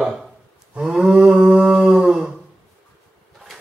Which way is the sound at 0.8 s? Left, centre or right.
Centre.